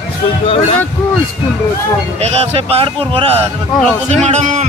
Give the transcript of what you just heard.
School ଛୁଆ ଗୁଡ଼ା। ଏଇଟା କୋଉ ସ୍କୁଲର ଛୁଆ? ଏଟା ସେ ପାହାଡ଼ପୁର ପରା। ଦ୍ରୌପଦୀ ମ୍ୟାଡ଼ାମ।